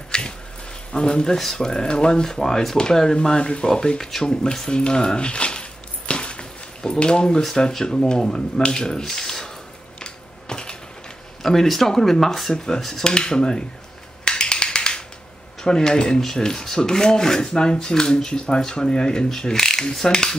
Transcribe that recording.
And then this way, lengthwise, but bear in mind we've got a big chunk missing there. But the longest edge at the moment measures, I mean, it's not going to be massive this, it's only for me. 28 inches. So at the moment it's 19 inches by 28 inches. In